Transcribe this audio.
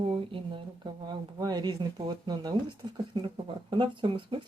і на рукавах, буває різне полотно на уставках, на рукавах. Вона в цьому смислі.